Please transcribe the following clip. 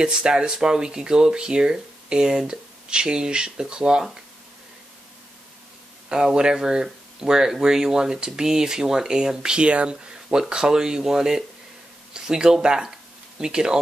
Get status bar, we could go up here and change the clock, whatever, where you want it to be, if you want AM, PM, what color you want it. If we go back, we can